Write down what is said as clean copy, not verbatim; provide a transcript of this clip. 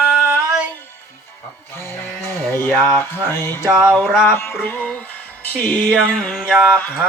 ย แค่อยากให้เจ้ารับรู้ เพียงอยากให